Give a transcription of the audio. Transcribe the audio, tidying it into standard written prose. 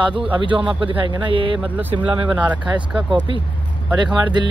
अभी जो हम आपको दिखाएंगे ना, ये मतलब शिमला में बना रखा है इसका कॉपी, और एक हमारे दिल्ली।